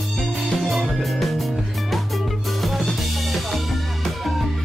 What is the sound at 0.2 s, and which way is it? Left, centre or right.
Music, centre.